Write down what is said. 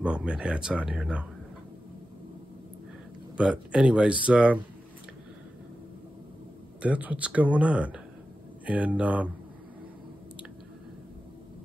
Monkman hats on here now. But anyways, that's what's going on. And